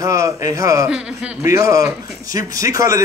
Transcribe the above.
Her and her, me or her. She colored.